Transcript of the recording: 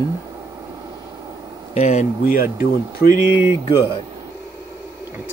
And we are doing pretty good.